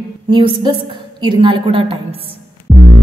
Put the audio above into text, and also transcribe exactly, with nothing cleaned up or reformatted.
News desk, Irinjalakuda Times.